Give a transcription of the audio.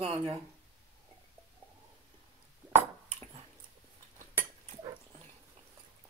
On, y'all.